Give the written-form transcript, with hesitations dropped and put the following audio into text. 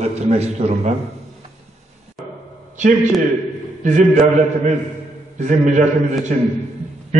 Ettirmek istiyorum ben. Kim ki bizim devletimiz, bizim milletimiz için